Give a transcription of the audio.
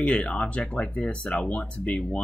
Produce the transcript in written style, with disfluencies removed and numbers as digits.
Create an object like this that I want to be